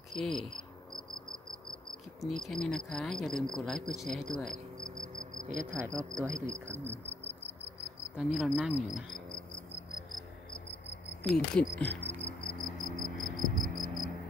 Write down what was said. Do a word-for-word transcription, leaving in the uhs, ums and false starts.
โอเค คลิปนี้แค่นี้นะคะ อย่าลืมกดไลค์กดแชร์ให้ด้วย เดี๋ยวจะถ่ายรอบตัวให้ดูอีกครั้งหนึ่ง ตอนนี้เรานั่งอยู่นะ ยืนขึ้น